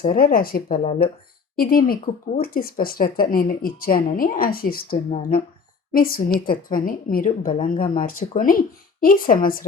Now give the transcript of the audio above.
రాశి ఫలాలు. ఇది మీకు పూర్తి స్పష్టత నేను ఇచ్చానని ఆశిస్తున్నాను. మీ సున్నితత్వాన్ని మీరు బలంగా మార్చుకొని ఈ సంవత్సరం.